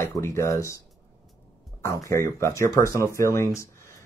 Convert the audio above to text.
Like what he does. I don't care about your personal feelings.